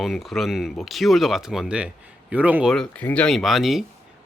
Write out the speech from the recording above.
그런 뭐 key holder 같은 건데, 이런 걸 굉장히 많이.